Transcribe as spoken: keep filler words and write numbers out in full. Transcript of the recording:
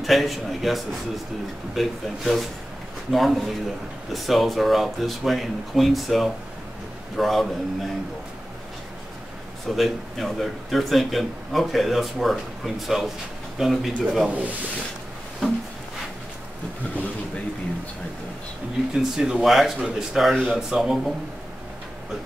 I guess this is the, the big thing, because normally the, the cells are out this way and the queen cell, they're out at an angle. So they, you know, they're, they're thinking, okay, that's where the queen cell's gonna be developed. They put a little baby inside those. And you can see the wax where they started on some of them, but